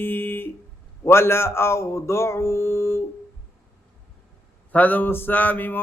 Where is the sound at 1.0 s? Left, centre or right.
Left.